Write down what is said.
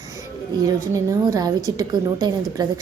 ఈరోజు నేను రావి చెట్టుకు 108 ప్రదక్షిణ.